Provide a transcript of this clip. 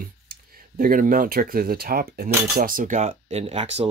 They're going to mount directly to the top, and then it's also got an axle